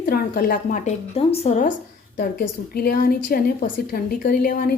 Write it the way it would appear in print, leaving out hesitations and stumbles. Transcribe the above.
3 કલાક માટે એકદમ સરસ તડકે સૂકી લેવાની છે અને પછી ઠંડી કરી લેવાની.